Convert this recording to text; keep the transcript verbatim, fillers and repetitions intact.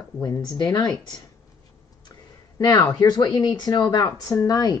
Wednesday night. Now, here's what you need to know about tonight.